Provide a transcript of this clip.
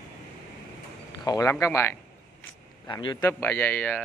Khổ lắm các bạn. Làm YouTube bởi vậy.